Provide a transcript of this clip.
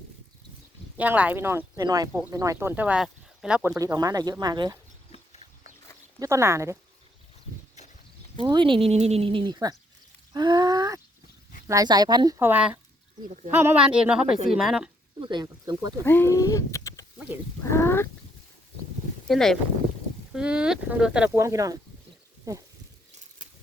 ย่างหลายพี่น้องหน่อยๆปลูกหน่อยๆต้นแต่ว่าเวลาผลผลิตออกมาน่ะเยอะมากเลย อยู่ต้นนาเลยเด้ อุ้ยนี่นี่นี่นี่นี่นี่นี่ว่ะ ป๊าด หลายสายพันธุ์เพราะว่า นี่มะเขือ เฮามาวานเองเนาะเฮาไปซื้อมาเนาะ มะเขืออย่างเขือพัวทั่ว เฮ้ย ไม่เห็น ป๊าด เห็นไหน ปื๊ดลองดูแต่ละพวงพี่น้อง นี่